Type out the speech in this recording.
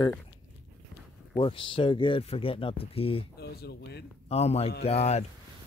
Works so good for getting up to pee. Oh, is it a win? Oh my God.